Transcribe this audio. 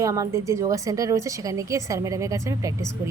আমাদের যে যোগা সেন্টার রয়েছে সেখানে গিয়ে স্যার ম্যাডামের কাছে আমি প্র্যাকটিস করি।